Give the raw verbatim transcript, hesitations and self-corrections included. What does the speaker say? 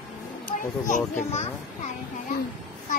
কত বড় টেন্ট।